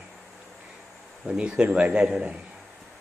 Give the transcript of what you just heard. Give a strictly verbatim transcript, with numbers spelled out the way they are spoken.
วันนี้เคลื่อนไหวได้เท่าไหร่